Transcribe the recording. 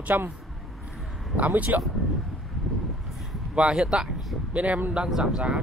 180 triệu. Và hiện tại bên em đang giảm giá.